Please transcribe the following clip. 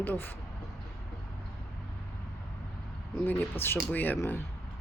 My nie potrzebujemy.